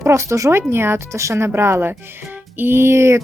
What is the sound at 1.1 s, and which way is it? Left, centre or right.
A woman's voice, right.